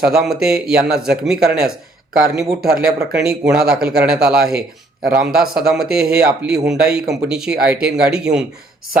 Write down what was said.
सदामते यांना जखमी करण्यास कारणीभूत ठरल्याप्रकरणी गुन्हा दाखल करण्यात आला आहे. रामदास सदामते हे आपली हुंडाई कंपनीची i10 गाडी घेऊन.